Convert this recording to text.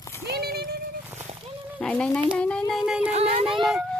นี่นี่นี่นี่ ไหนไหนไหนไหนไหนไหนไหนไหนไหนไหนไหน